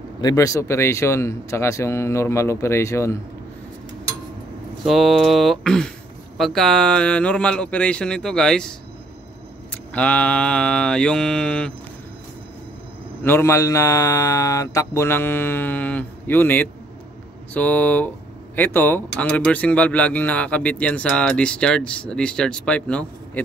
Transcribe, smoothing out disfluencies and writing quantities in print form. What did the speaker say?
Reverse operation tsaka yung normal operation. So pagka normal operation nito guys, yung normal na takbo ng unit. So ito, ang reversing valve laging nakakabit yan sa discharge pipe, no?